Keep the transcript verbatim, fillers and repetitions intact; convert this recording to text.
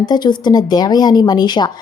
అంతా చూస్తున్న దేవయాని, మనీష.